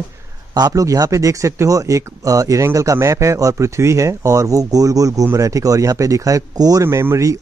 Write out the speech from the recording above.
आप लोग यहाँ पे देख सकते हो एक इरेंगल का मैप है और पृथ्वी है और वो गोल गोल घूम रहा है, ठीक है। और यहाँ पे लिखा है कोर मेमोरी।